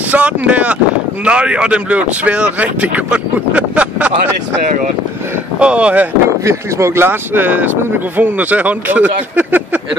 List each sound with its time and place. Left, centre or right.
0.1 s a man's voice: centre
5.6 s a man's voice: centre
6.4 s speech: right